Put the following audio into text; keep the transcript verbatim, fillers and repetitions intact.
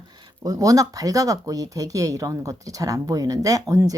워낙 밝아갖고 이 대기에 이런 것들이 잘 안 보이는데 언제?